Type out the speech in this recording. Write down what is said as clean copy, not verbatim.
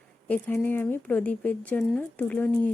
এখানে আমি প্রদীপের জন্য তুলো নিয়ে।